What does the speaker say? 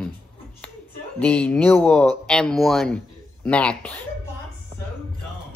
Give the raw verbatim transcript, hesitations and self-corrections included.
The newer M one Max.